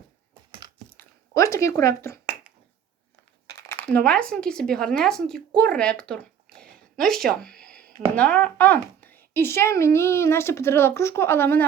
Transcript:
Ось такий коректор. Новесенький собі, гарнесенький коректор. Ну що, і ще мені Настя подарила кружку, але вона.